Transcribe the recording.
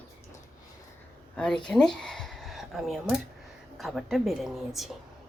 আর এখানে আমি আমার খাবারটা বেড়ে নিয়েছি।